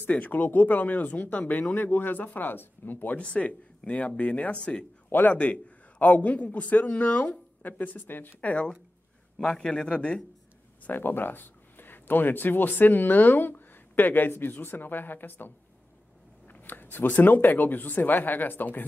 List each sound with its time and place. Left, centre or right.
0.0 s a man's voice: left
3.2 s a man's voice: left
8.5 s speech: left
10.8 s a man's voice: left